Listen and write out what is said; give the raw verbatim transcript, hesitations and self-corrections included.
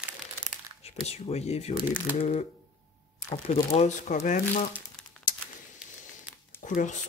Je sais pas si vous voyez, violet, bleu, un peu de rose quand même. Couleur.